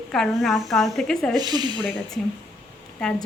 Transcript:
কারণ আর কাল থেকে স্যারের ছুটি পড়ে গেছে, তার।